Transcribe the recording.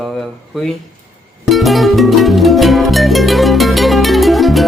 હવે હુઈ.